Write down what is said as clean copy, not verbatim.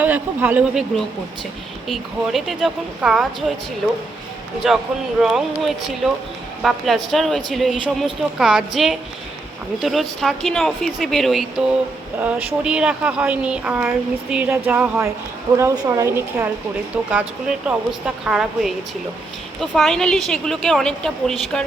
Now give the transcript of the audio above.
দেখো ভালোভাবে গ্রো করছে। এই ঘরেতে যখন কাজ হয়েছিল, যখন রং হয়েছিল বা প্লাস্টার হয়েছিল, এই সমস্ত কাজে আমি তো রোজ থাকি না, অফিসে বেরোই, তো সরিয়ে রাখা হয়নি, আর মিস্ত্রিরা যা হয় ওরাও সরায়নি খেয়াল করে, তো গাছগুলোর একটু অবস্থা খারাপ হয়ে গেছিলো। তো ফাইনালি সেগুলোকে অনেকটা পরিষ্কার।